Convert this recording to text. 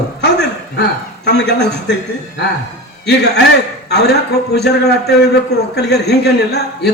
ಹೌದಿಲ್ಲ? ತಮಗೆಲ್ಲ ಗೊತ್ತೈತಿ. ಈಗ ಅವ್ರ್ಯಾಕೋ ಪೂಜಾರಿಗಳ ಅಟ್ಟೆ ಹೋಗ್ಬೇಕು, ಒಕ್ಕಲಿಗರು ಹಿಂಗೇನಿಲ್ಲ.